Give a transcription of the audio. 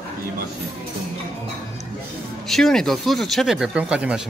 이 맛이 좋은. 시훈이 너 소주 최대 몇 병까지 마시는?